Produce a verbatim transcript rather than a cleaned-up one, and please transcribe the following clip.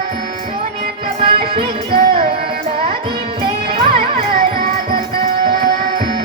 सोन्याचं बाशिंग लगीन देवाचं लागत.